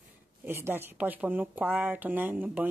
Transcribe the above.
Esse daqui pode pôr no quarto, né? No banheiro.